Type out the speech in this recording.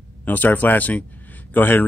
It'll start flashing. Go ahead and